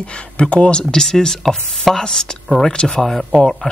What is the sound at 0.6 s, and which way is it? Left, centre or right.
Speech, left.